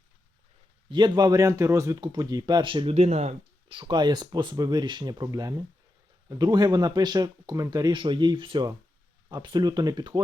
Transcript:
Є два варіанти розвитку подій. Перше, людина шукає способи вирішення проблеми. Друге, вона пише коментарі, що їй все абсолютно не підходить.